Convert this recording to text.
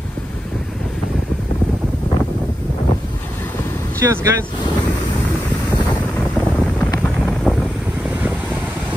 Cheers, guys.